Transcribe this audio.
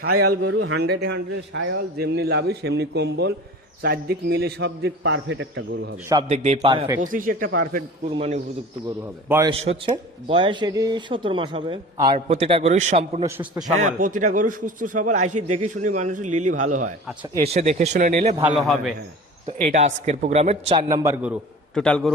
সায়াল গরু, 100-100 সায়াল, যেমনি লাভি সেমনি কম্বল, চারদিক মিলে সব দিক পারফেক্ট একটা গরু হবে। সব দিক দিয়ে পারফেক্ট। 25 একটা পারফেক্ট কুরবানি উপযুক্ত গরু হবে। বয়স হচ্ছে? বয়স এটি 17 মাস হবে। আর প্রতিটা গরুই সম্পূর্ণ সুস্থ সবল? হ্যাঁ, প্রতিটা গরু সুস্থ সবল, আইসি দেখে শুনে মানুষের লিলি ভালো হয়। আচ্ছা, এসে দেখে শুনে নিলে ভালো হবে। তো এটা আজকের প্রোগ্রামের 4 নাম্বার গরু। টোটাল গরু।